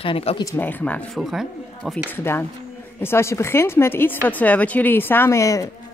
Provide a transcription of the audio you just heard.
Waarschijnlijk ook iets meegemaakt vroeger. Of iets gedaan. Dus als je begint met iets wat jullie samen.